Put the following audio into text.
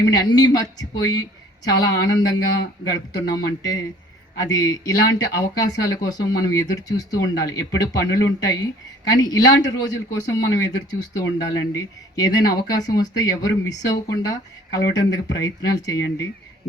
అన్నీ మర్చిపోయి చాలా ఆనందంగా గడుపుతున్నామంటే అది ఇలాంటి అవకాశాల కోసం మనం ఎదురు చూస్తూ ఉండాలి. ఎప్పుడు పనులు ఉంటాయి, కానీ ఇలాంటి రోజుల కోసం మనం ఎదురు చూస్తూ ఉండాలండి. ఏదైనా అవకాశం వస్తే ఎవరు మిస్ అవ్వకుండా కలవటానికి ప్రయత్నాలు చేయండి.